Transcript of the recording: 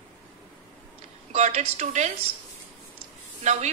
Got it, students? Now we